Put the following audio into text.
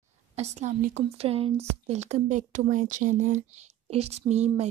Assalamu alaikum friends, welcome back to my channel. It's me.